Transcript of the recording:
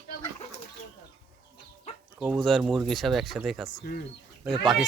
কবুতর মুরগি সব একসাথে খাচ্ছে। ওই পাকিস্তান।